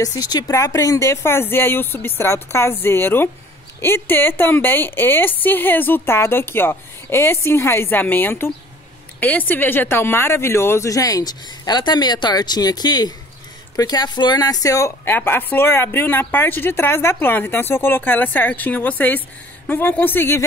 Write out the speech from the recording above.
Assistir para aprender a fazer aí o substrato caseiro e ter também esse resultado aqui, ó. Esse enraizamento, esse vegetal maravilhoso, gente. Ela tá meio tortinha aqui, porque a flor nasceu, a flor abriu na parte de trás da planta. Então, se eu colocar ela certinho, vocês não vão conseguir ver.